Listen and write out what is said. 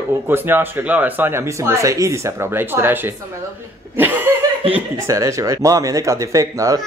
Okostnjaške glave sanja, mislim, da se idi se preobleči, reši. So me dobili. Idi se reši, mami je neka defektna.